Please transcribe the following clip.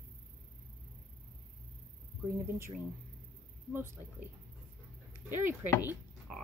Green aventurine, most likely. Very pretty.